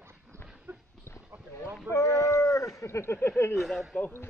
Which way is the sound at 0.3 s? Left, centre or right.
Right.